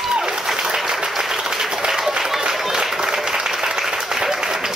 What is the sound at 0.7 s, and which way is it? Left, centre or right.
Applause, centre.